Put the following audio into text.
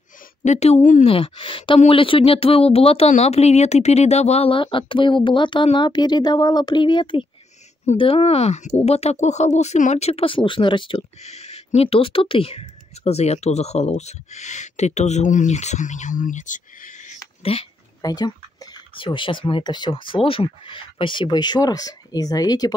Да ты умная. Там Оля сегодня от твоего блатана приветы передавала. От твоего блатана передавала приветы. Да, Куба такой холосый мальчик послушный растет. Не то, что ты. Скажи, я тоже холосый. Ты тоже умница у меня, умница. Да? Пойдем. Все, сейчас мы это все сложим. Спасибо еще раз и за эти.